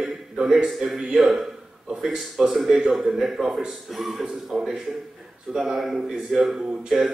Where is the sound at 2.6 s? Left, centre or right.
Right.